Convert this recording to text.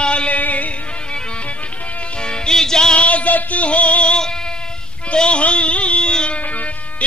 इजाजत हो तो हम।